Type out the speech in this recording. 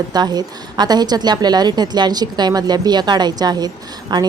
आहेत. आता ह्याच्यातल्या आपल्याला रिठ्यातल्या आणि शिकाईमधल्या बिया काढायच्या आहेत आणि.